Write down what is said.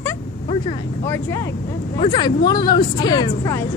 Or drag. Or drag. Or drag. One of those two. I'm not surprised.